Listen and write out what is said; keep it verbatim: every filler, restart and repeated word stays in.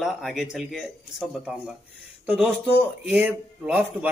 आगे चल के सब बताऊंगा। तो दोस्तों ये लॉफ्ट।